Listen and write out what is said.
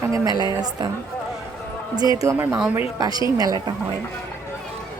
সঙ্গে মেলায় আসতাম, যেহেতু আমার মামাবাড়ির পাশেই মেলাটা হয়।